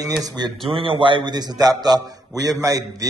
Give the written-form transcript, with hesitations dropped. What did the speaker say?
This, we are doing away with this adapter. We have made this.